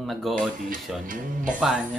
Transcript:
Nag-audition, yung mukha niya.